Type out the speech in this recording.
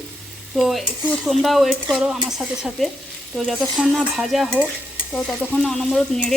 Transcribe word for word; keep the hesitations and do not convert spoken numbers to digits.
তো একটু তোমরাও ওয়েট করো আমার সাথে সাথে। তো যতক্ষণ না ভাজা হোক, তো ততক্ষণ অনবরত নেড়ে।